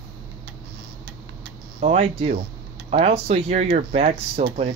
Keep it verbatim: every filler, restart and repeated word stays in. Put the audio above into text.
Oh, I do. I also hear you're back still, but.